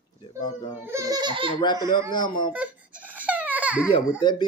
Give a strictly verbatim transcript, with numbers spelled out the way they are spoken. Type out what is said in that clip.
Yeah, about done. I'm finna, I'm finna wrap it up now, Mom. But yeah, with that being